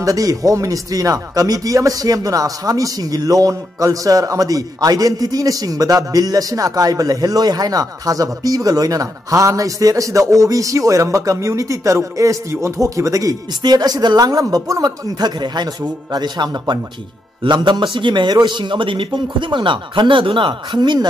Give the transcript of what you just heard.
ददी home मिनिस्ट्रीना committee अमा सेमदुना आसामी सिंगी loan culture अमदी आइडेंटिटीना सिंगबदा bill असिना अकाइबा लहेलोय हाइना थाजबा पीबगा लोइनना हाना state असिदा OBC ओइरंबा community तरुक ST ओंथोखिबदगी state असिदा लांगलंबा पुनमक इंथखरे हाइनसु राधेश्यामना पनखी। लमदम असिगी मेहरोइसिंग अमदी मिपुम खुदिंगमक्ना खन्नदुना खंगमिन्ना।